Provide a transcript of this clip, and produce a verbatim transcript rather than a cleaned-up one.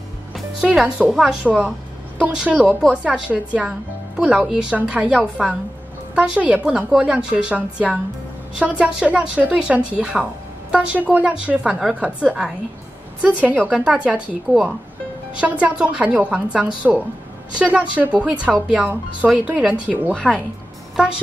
虽然俗话说“冬吃萝卜夏吃姜，不劳医生开药方”，但是也不能过量吃生姜。生姜适量吃对身体好，但是过量吃反而可致癌。之前有跟大家提过，生姜中含有黄姜素，适量吃不会超标，所以对人体无害。但是。